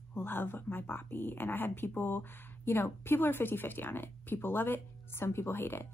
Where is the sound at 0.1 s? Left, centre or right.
Left.